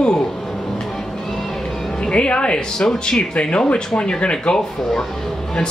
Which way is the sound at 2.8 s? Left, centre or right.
Centre.